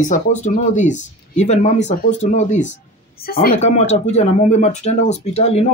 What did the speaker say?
He's supposed to know this. Even mom is supposed to know this. Sasa Aone kama watakuja na mombe ma tutaenda hospitali, no.